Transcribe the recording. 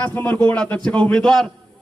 5 नम्बरको वडा अध्यक्षका उम्मेद्वार।